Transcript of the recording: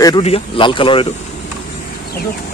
এইটো দিয়া, লাল কালাৰ এইটো।